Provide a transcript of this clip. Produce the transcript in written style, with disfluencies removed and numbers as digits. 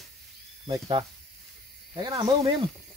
Como é que tá. Pega na mão mesmo.